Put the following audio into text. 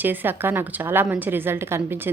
చేసి అక్క నాకు చాలా మంచి రిజల్ట్ కనిపించింది.